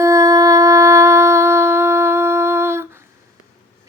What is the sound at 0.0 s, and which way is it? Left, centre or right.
Shofar, right.